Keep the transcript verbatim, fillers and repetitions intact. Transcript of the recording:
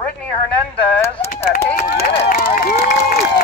Brittany Hernandez at eight minutes.